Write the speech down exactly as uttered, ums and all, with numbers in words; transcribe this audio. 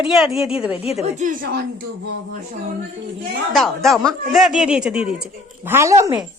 দিয়ে দিয়ে দিয়ে দেবে, দিয়ে দেবে। শান্ত বাবা, শান্ত। দাও দাও মা, দে, দিয়ে দিয়েছে, দিয়ে দিয়েছে। ভালো মেয়ে।